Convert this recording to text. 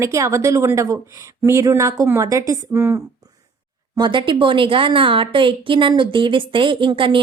అవధులు ఉండవు. మీరు నాకు మొదటి బోనిగా నా ఆటో ఎక్కి నన్ను దీవిస్తే ఇంకా.